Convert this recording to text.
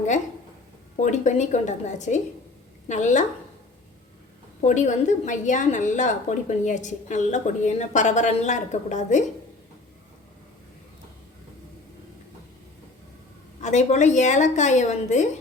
பொடி பண்ணி கொண்டு வந்தாச்சு. நல்லா பொடி வந்து மையாக நல்லா பொடி பண்ணியாச்சு. நல்லா பொடி, என்ன பரபரன்லாம் இருக்கக்கூடாது. அதே போல் ஏலக்காயை வந்து